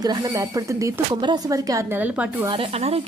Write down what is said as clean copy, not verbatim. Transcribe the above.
గ్రహణం ఏర్పడుతుంది. దీంతో కుంభరాశి వారికి 6 నెలల పాటు అనారోగ్య